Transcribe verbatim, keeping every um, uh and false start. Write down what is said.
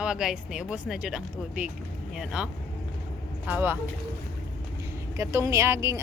Awa guys, niubos na jud ang tubig. Yan oh. Awa. Katong niaging.